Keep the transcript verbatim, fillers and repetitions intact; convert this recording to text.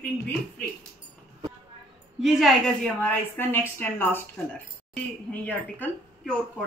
भी फ्री। ये जाएगा जी हमारा इसका next and last colour है ये article pure cotton.